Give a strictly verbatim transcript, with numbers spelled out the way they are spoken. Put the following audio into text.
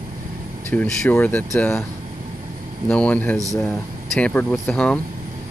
to ensure that uh, no one has uh, tampered with the home.